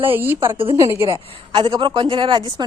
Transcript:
ஈ பறக்குதுன்னு நினைக்கிறேன். அதுக்கப்புறம் கொஞ்ச நேரம் அட்ஜஸ்ட்.